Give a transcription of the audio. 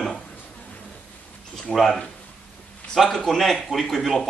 Što smo uradili. Svakako ne koliko je bilo.